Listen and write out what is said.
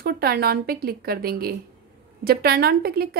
इसको turn on पे click कर देंगे। जब टर्न ऑन पे क्लिक